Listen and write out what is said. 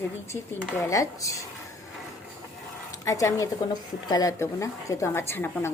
দিচ্ছি 3টে এলাচ। আচ্ছা, আমি এতে কোনো ফুড কালার দেবো না, যেহেতু আমার ছানাপোনা।